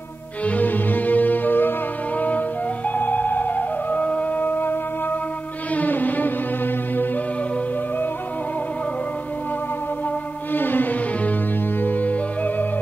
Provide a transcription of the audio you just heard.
(no speech)